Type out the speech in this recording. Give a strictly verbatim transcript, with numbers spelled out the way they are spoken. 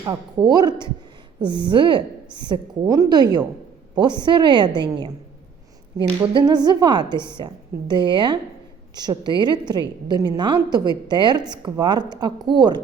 Акорд з секундою посередині. Він буде називатися Д чотири три, домінантовий терц кварт акорд.